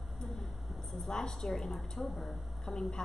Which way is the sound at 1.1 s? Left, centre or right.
Centre.